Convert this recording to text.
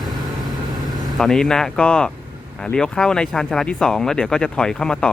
ตอนนี้นะก็ เลี้ยวเข้าในชานชาลาที่ 2 แล้วเดี๋ยวก็จะถอยเข้ามาต่อ